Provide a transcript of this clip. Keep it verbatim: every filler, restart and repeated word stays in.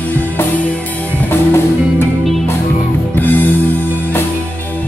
(no speech)